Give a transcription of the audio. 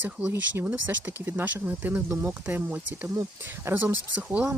Психологічні, вони все ж таки від наших негативних думок та емоцій. Тому разом з психологом.